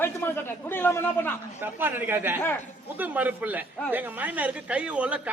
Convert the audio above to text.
பைத்தியமா கேட்டேன். துணி இல்லாம என்ன பண்ணா? தப்பா நினைக்காத, புது மறுப்பு இல்ல. எங்க மாமியாருக்கு கை ஓல.